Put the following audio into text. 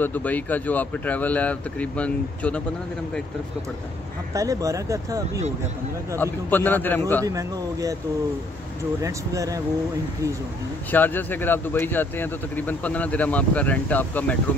तो दुबई का जो आपका ट्रैवल है तकरीबन 14-15 दिरहम का एक तरफ का पड़ता है। हाँ, पहले 12 का था, अभी हो गया 15 का। अभी 15 दिरहम का। भी महंगा हो गया, तो जो रेंट्स वगैरह हैं वो इंक्रीज हो गए हैं। शारजाह से अगर आप दुबई जाते हैं तो तकरीबन 15 दिरहम आपका रेंट आपका मेट्रो।